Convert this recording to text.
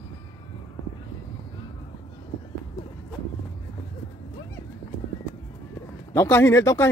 Dá um carrinho nele, dá um carrinho.